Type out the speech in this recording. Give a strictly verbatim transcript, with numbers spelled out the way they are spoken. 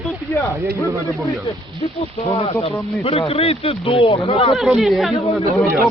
Тут я. Ви перекрийте депутатам, перекрийте дом. Конотоп Ромни, я їду на Добов'язку.